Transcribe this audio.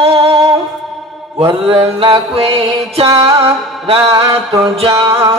वरना कोई चारा तो।